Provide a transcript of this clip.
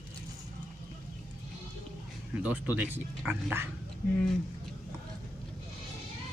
दोस्तों देखिए अंडा।